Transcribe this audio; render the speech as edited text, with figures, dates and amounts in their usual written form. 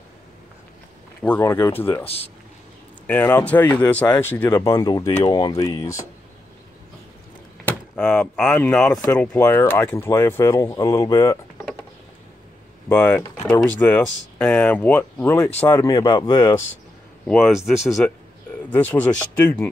We're going to go to this. And I'll tell you this, I actually did a bundle deal on these. I'm not a fiddle player. I can play a fiddle a little bit. But there was this. And what really excited me about this was this was a student.